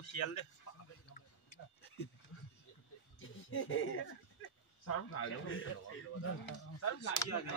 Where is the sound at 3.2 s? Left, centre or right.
Left.